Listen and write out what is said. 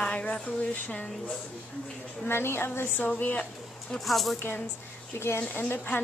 Revolutions, many of the Soviet republicans began independent.